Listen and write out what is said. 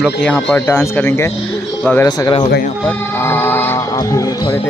लोग यहाँ पर डांस करेंगे वगैरह सगैरह होगा यहाँ पर। अभी थोड़ी देर।